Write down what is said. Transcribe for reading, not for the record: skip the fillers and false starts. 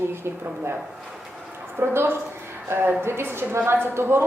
Їхніх проблем. Впродовж 2012 року.